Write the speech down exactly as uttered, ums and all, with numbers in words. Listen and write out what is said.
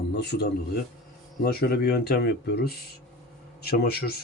Sudan dolayı. Buna şöyle bir yöntem yapıyoruz. Çamaşır